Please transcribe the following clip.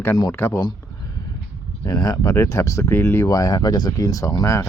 กันหมดครับผม เนี่ยนะฮะปาเรสแท็บสกรีนรีไวฮะก็จะสกรีน 2 หน้า